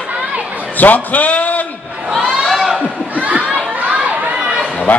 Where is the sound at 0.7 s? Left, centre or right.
Left.